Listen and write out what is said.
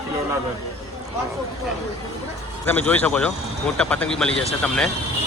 તમે જોઈ શકો છો, મોટા પતંગ બી મળી જશે તમને.